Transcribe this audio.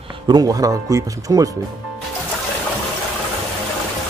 이런 거 하나 구입하시면 정말 좋습니다.